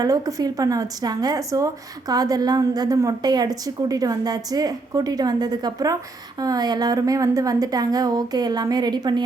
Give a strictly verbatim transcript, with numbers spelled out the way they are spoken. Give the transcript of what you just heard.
அளவுக்கு ஃபீல் பண்ண வச்சுட்டாங்க. ஸோ காதெல்லாம் வந்து வந்து மொட்டை அடித்து கூட்டிகிட்டு வந்தாச்சு. கூட்டிகிட்டு வந்ததுக்கப்புறம் எல்லாருமே வந்து வந்துட்டாங்க. ஓகே, எல்லாமே ரெடி பண்ணி.